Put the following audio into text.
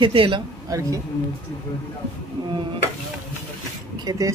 খেতে এলাম আর কি। খেতে।